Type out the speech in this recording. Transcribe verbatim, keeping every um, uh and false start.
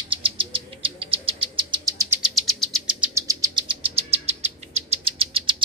(no speech)